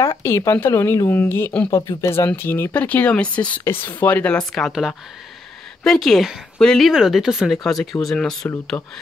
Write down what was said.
E i pantaloni lunghi un po' più pesantini. Perché li ho messe fuori dalla scatola? Perché quelle lì, ve l'ho detto, sono le cose che uso in assoluto.